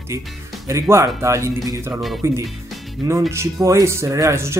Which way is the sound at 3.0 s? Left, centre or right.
Right.